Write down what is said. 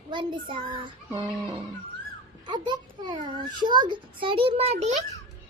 ಒಂದ್ ದಿವಸ. ಅದೇ ಶೋಗ್ ಸಡಿ ಮಾಡಿ.